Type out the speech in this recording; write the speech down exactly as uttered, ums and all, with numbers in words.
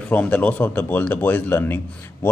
From the loss of the ball, the boy is learning.